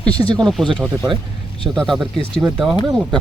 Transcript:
কৃষি যে কোনো প্রজেক্ট হতে পারে, সেটা তাদেরকে এস্টিমেট দেওয়া হবে এবং।